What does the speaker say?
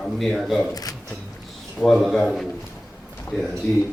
નામની આગળ સ્વ લગાડવું એ હજી.